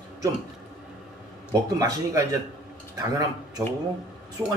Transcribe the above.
좀 먹던 맛이니까 이제 당연한 저거 쏘가.